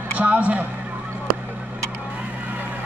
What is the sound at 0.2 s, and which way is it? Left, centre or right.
Speech, right.